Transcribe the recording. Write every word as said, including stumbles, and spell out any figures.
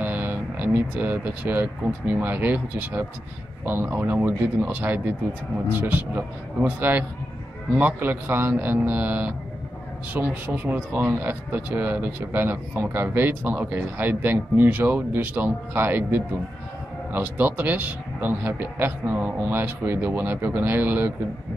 En niet uh, dat je continu maar regeltjes hebt van: oh, nou moet ik dit doen als hij dit doet, ik moet Mm. zus zo. Het moet vrij makkelijk gaan en uh, soms, soms moet het gewoon echt dat je, dat je bijna van elkaar weet van: oké, hij denkt nu zo, dus dan ga ik dit doen. En als dat er is, dan heb je echt een onwijs goede dubbel en dan heb je ook een hele leuke.